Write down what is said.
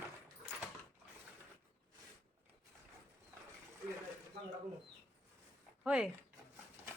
होय.